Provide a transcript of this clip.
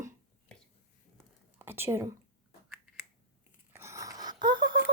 Açıyorum.